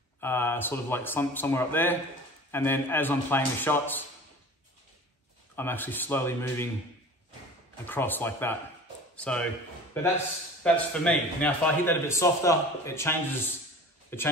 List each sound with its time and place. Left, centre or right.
0.2 s a man's voice: centre
5.6 s a man's voice: centre
7.8 s a man's voice: centre